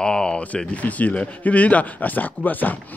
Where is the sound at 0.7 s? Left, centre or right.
Left.